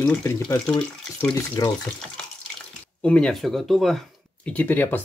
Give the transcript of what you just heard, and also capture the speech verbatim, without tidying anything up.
Минут при температуре сто десять градусов. У меня все готово. И теперь я